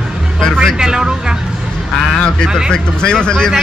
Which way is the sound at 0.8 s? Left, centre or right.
Centre.